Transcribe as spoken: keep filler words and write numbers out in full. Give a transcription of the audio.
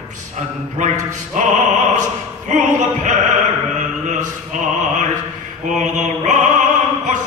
And bright stars through the perilous fight, o'er the ramparts.